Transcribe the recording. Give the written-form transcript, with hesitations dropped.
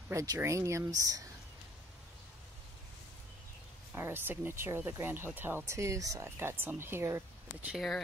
Red geraniums are a signature of the Grand Hotel too, so I've got some here, the chair.